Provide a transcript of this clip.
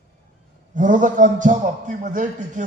विरोधकांच्या बाबतीमध्ये टीके.